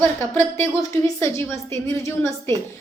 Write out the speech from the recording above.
बरं का, प्रत्येक गोष्ट ही सजीव असते, निर्जीव नसते.